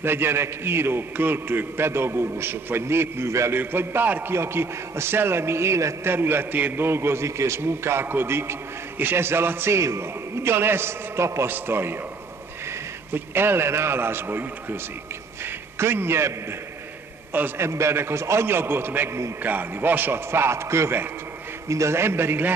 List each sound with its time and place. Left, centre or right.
0.0 s a man's voice: right